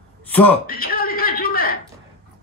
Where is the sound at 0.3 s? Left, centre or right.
Centre.